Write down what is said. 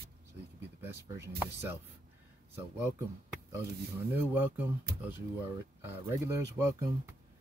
so you can be the best version of yourself. So welcome. Those of you who are new, welcome. Those who are regulars, welcome.